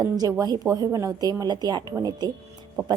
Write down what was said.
पण जेव्हाही पोहे बनवते मला ती आठवण येते. पप्पा.